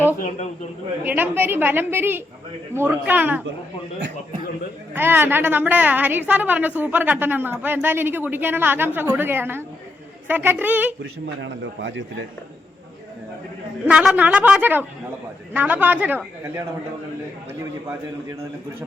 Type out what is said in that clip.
ഇടംപരി ബലംപരി മുറുക്കാണ്. എന്താണ് നമ്മുടെ ഹരീഷ് സാറ് പറഞ്ഞു സൂപ്പർ കട്ടനെന്ന്. അപ്പൊ എന്തായാലും എനിക്ക് കുടിക്കാനുള്ള ആകാംക്ഷ കൂടുകയാണ്. സെക്രട്ടറി. പുരുഷന്മാരാണല്ലോ പാചകത്തില്. നളപാചകം, നളപാചകം. കല്യാണ മണ്ഡപങ്ങളിൽ വലിയ വലിയ പാചകങ്ങൾ ചെയ്യണതിന് പുരുഷ.